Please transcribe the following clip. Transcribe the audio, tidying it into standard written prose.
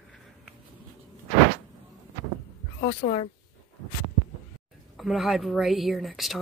False alarm. I'm gonna hide right here next time.